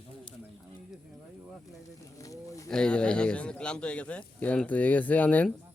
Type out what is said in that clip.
এই যে ভাই হয়ে গেছে, ক্লান্ত হয়ে গেছে, ক্লান্ত হয়ে গেছে, আনেন।